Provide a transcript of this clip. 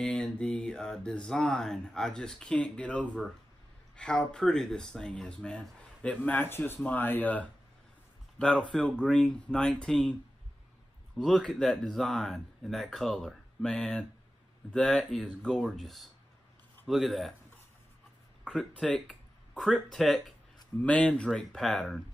And the design, I just can't get over how pretty this thing is, man. It matches my Battlefield Green 19. Look at that design and that color, man. That is gorgeous. Look at that. Kryptek Mandrake pattern.